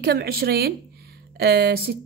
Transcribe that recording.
كم 20؟